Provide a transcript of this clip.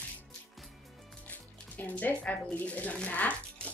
And this, I believe, is a matte.